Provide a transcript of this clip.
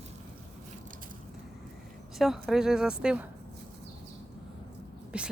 Все, рижий застив.